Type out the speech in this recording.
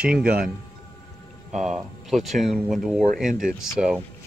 Machine gun platoon when the war ended. So.